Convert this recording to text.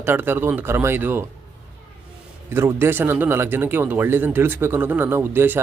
ಮಾತಾಡ್ತಾ ಇರೋದು ಒಂದು ಕರ್ಮ ಇದು. ಇದರ ಉದ್ದೇಶ ನಂದು ನಾಲ್ಕು ಜನಕ್ಕೆ ಒಂದು ಒಳ್ಳೇದನ್ನು ತಿಳಿಸ್ಬೇಕು ಅನ್ನೋದು ನನ್ನ ಉದ್ದೇಶ.